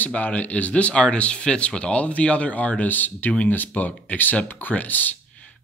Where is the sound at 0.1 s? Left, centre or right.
Left.